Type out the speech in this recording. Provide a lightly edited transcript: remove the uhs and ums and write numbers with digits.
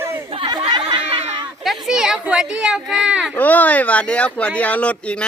เป๊ปซี่เอาขวดเดียวค่ะ โอ้ย บาดเดียวขวดดຽວ ລົດອີກນ